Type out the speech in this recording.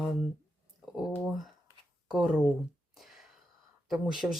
у кору. Тому що вже